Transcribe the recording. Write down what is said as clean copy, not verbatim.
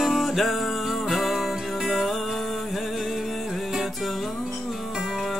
Down on your luck, hey baby, it's a long, long way.